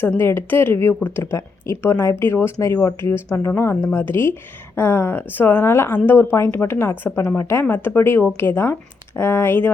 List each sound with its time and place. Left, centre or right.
0.2 s speech: left